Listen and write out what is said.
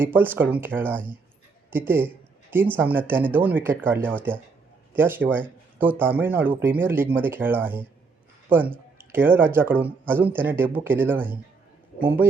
रिपल्सकडून खेळला आहे. तिथे 3 सामन्यात त्याने 2 विकेट काढल्या होत्या. त्याशिवाय तो तामिळनाडू प्रीमियर लीगमध्ये खेळला आहे. पण केरळ राज्याकडून अजून त्याने डेब्यू केलेला नाही. मुंबई.